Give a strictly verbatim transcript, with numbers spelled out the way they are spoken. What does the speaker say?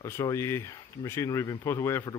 I'll show you the machinery being put away for the